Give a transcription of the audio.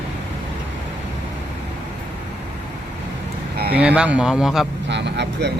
เป็นไงบ้างหมอครับ พามาอัพเครื่อง